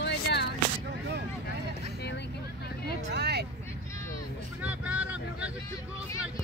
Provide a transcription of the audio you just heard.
The way down. Okay, Lincoln. What? Open up, Adam. You guys are too close right.